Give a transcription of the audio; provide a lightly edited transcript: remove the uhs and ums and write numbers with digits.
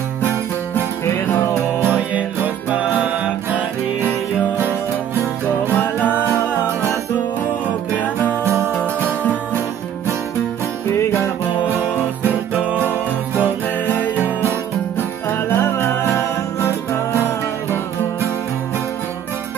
Que no oyen los pajarillos como alaban a su Creador. Sigamos juntos con ellos, alabando al Salvador.